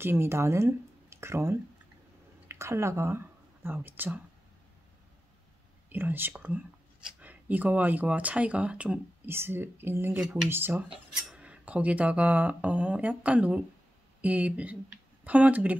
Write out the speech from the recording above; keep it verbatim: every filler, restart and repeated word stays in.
느낌이 나는 그런 컬러가 나오겠죠. 이런 식으로 이거와 이거와 차이가 좀 있, 있는 게 보이시죠? 거기다가 어 약간 노, 이 permanent green.